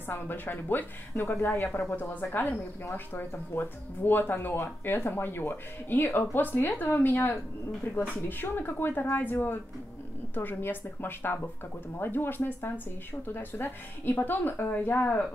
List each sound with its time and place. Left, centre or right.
0.1 s speech: left